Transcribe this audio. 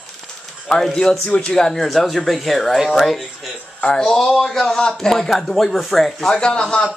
All right, D, let's see what you got in yours. That was your big hit, right? Right? Big hit. All right. Oh, I got a hot pack. Oh my God, the white refractor. I got a hot